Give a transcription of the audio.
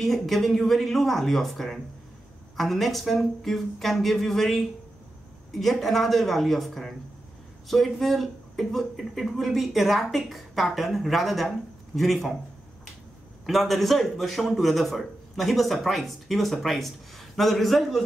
Giving you very low value of current, and the next one can give you very yet another value of current. So it will be erratic pattern rather than uniform. Now the result was shown to Rutherford. Now he was surprised. Now the result was